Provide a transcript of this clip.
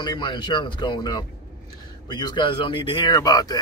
Need my insurance going up. But you guys don't need to hear about that.